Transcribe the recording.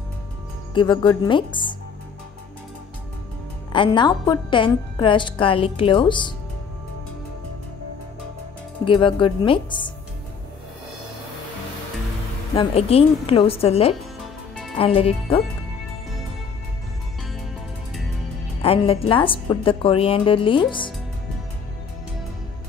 Give a good mix. And now put 10 crushed garlic cloves. Give a good mix. Now again close the lid and let it cook. And at last put the coriander leaves.